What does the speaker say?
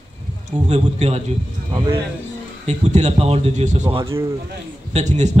Ouvrez votre cœur à Dieu. Amen. Écoutez la parole de Dieu ce soir. Gloire à Dieu. Faites une expérience.